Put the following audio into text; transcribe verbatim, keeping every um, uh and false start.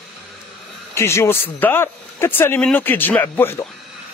كيجي وسط الدار كتسالي منه كيتجمع بوحدو.